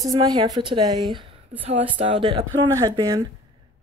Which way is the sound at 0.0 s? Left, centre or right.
Centre.